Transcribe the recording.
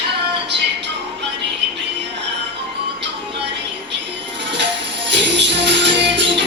আছে তোমারই প্রিয়া, ওগো তোমারই প্রিয়া। প্রেম সাগরে।